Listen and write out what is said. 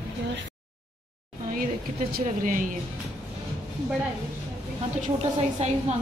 यार। हाँ ये देख कितने अच्छे लग रहे हैं ये। बड़ा है। हाँ तो छोटा साइज मांग।